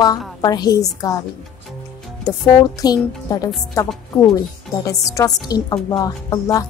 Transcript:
Parhezgari. The fourth thing, that is tawakkul, that is trust in Allah. Allah.